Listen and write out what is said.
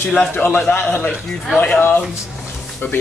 She left it on like that and had like huge white arms.